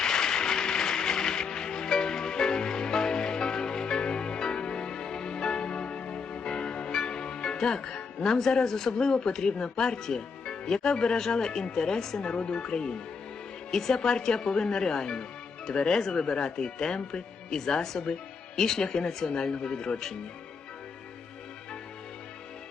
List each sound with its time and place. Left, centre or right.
0.0 s music: centre
7.9 s speech: centre